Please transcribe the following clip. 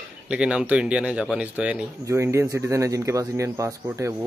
लेकिन हम तो इंडियन है, जापानीज तो है नहीं। जो इंडियन सिटीजन है, जिनके पास इंडियन पासपोर्ट है, वो।